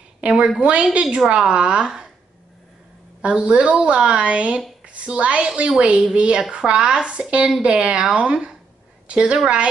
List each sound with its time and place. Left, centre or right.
0.2 s a woman's voice: right
3.2 s a woman's voice: right